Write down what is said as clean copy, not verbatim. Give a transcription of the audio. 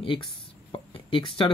X star.